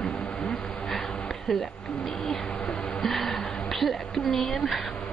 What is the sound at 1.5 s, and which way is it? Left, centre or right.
Speech, centre.